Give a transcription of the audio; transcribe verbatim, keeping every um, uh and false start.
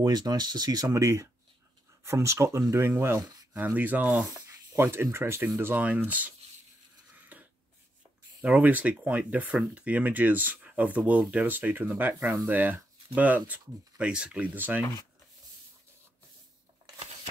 Always nice to see somebody from Scotland doing well, and these are quite interesting designs. They're obviously quite different, the images of the World Devastator in the background there, but basically the same.